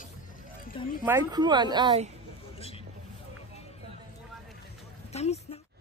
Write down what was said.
My crew and I.